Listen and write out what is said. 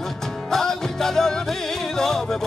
Agüita de olvido.